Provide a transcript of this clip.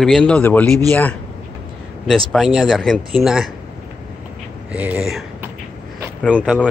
Escribiendo de Bolivia, de España, de Argentina, preguntándome.